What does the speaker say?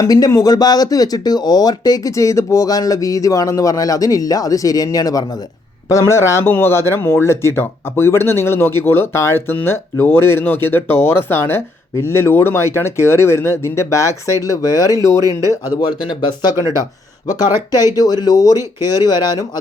റാമ്പിന്റെ മുകൾ ഭാഗത്ത് വെച്ചിട്ട് ഓവർടേക്ക് ചെയ്ത് പോകാനുള്ള വീതി വേണമെന്ന് പറഞ്ഞാൽ അതിനില്ല. അത് ശരി തന്നെയാണ് പറഞ്ഞത്. അപ്പോൾ നമ്മൾ റാമ്പ് മുഖാന്തരം മുകളിലെത്തിയിട്ടോ. അപ്പോൾ ഇവിടുന്ന് നിങ്ങൾ നോക്കിക്കോളൂ, താഴത്തുനിന്ന് ലോറി വരുന്ന നോക്കിയത് ടോറസ് ആണ്. വലിയ ലോഡുമായിട്ടാണ് കയറി വരുന്നത്. ഇതിന്റെ ബാക്ക് സൈഡിൽ വേറെയും ലോറി ഉണ്ട്, അതുപോലെ തന്നെ ബസ്സൊക്കെ ഉണ്ട് കേട്ടോ. അപ്പോൾ കറക്റ്റായിട്ട് ഒരു ലോറി കയറി വരാനും.